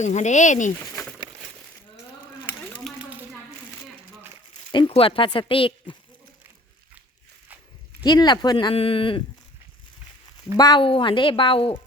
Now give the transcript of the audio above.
งหั้นเด้นี่ เป็นขวดพลาสติก กินละเพิ่นอันเบาหั้นเด้ เบา